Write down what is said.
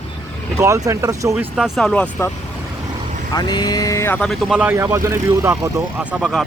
Call centre 24 तास चालू असतात. आणि आता मी तुम्हाला ह्या बाजूने व्ह्यू दाखवतो असा बघा.